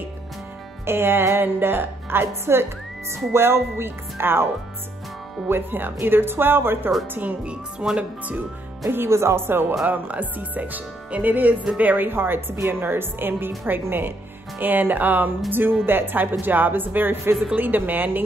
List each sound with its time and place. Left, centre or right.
0.8 s a woman's voice: right
5.5 s a woman's voice: right
7.8 s speech: right
8.8 s a woman's voice: right
9.8 s a woman's voice: right